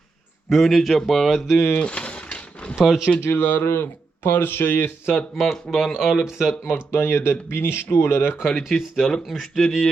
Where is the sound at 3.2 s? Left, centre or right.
Left.